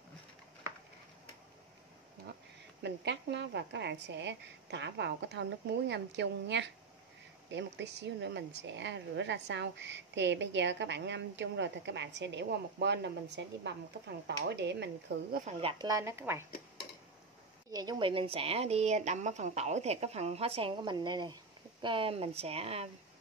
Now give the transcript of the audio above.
Đó. Mình cắt nó và các bạn sẽ thả vào cái thau nước muối ngâm chung nha. Để một tí xíu nữa mình sẽ rửa ra sau. Thì bây giờ các bạn ngâm chung rồi thì các bạn sẽ để qua một bên, là mình sẽ đi bầm cái phần tỏi để mình khử cái phần gạch lên đó các bạn. Bây giờ chuẩn bị mình sẽ đi đâm cái phần tỏi, thì cái phần hoa sen của mình đây này, mình sẽ.